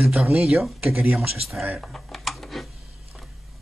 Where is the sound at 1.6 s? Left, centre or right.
Centre.